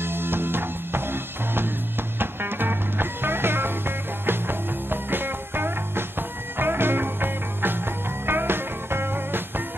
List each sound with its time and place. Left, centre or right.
0.0 s music: right